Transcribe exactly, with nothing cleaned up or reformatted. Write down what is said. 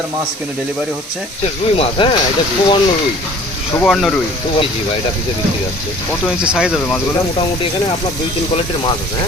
মাছ কিন্তু ডেলিভারি হচ্ছে। রুই মাছ, হ্যাঁ, এটা সুবর্ণ রুই। সুবর্ণ রুই। জি ভাই, এটা পিসে বিক্রি হচ্ছে। কত ইঞ্চি সাইজ হবে মাছগুলো? মোটামুটি এখানে আপনার দুই তিন কোয়ালিটির মাছ আছে, হ্যাঁ।